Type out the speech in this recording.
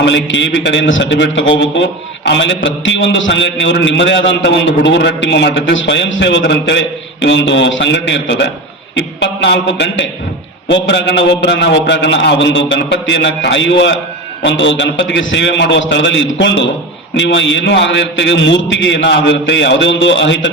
ಆಮೇಲೆ ಕೆಬಿ ಕಡೆಯಿಂದ ಸರ್ಟಿಫಿಕೇಟ್ ತಗೋಬೇಕು. ಆಮೇಲೆ ಪ್ರತಿಯೊಂದು ಸಂಘಟನೆಯವರು ನಿಮ್ಮದೇ ಆದಂತ ಒಂದು ಹುಡುಗರ ಟೀಮ್ ಮಾಡಿರ್ತೀವಿ. ಸ್ವಯಂ ಸೇವಕರಂತೇಳಿ ಈ ಒಂದು ಸಂಘಟನೆ ಇರ್ತದೆ. 24 ಗಂಟೆ ಒಬ್ರಗಣ ಒಬ್ರನ ಒಬ್ರಗಣ ಆ ಒಂದು ಗಣಪತಿಯನ್ನ ಕಾಯುವ ಒಂದು ಗಣಪತಿಗೆ ಸೇವೆ ಮಾಡುವ ಸ್ಥಳದಲ್ಲಿ ಇದ್ಕೊಂಡು ನೀವು ಏನೂ ಆಗದಿರುತ್ತೆ, ಮೂರ್ತಿಗೆ ಏನೋ ಆಗಿರುತ್ತೆ, ಯಾವುದೇ ಒಂದು ಅಹಿತ.